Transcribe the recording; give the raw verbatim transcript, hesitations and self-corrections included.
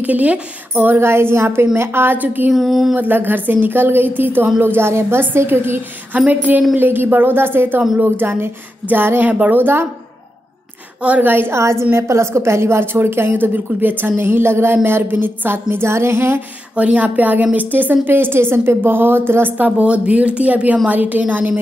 के लिए। और गाइज यहाँ पे मैं आ चुकी हूँ, मतलब घर से निकल गई थी, तो हम लोग जा रहे हैं बस से क्योंकि हमें ट्रेन मिलेगी बड़ौदा से, तो हम लोग जाने जा रहे हैं बड़ौदा। और गाइज आज मैं प्लस को पहली बार छोड़ के आई हूँ तो बिल्कुल भी अच्छा नहीं लग रहा है। मैं और विनीत साथ में जा रहे हैं। और यहाँ पे आ गए हम स्टेशन पे। स्टेशन पे बहुत रास्ता बहुत भीड़ थी। अभी हमारी ट्रेन आने में।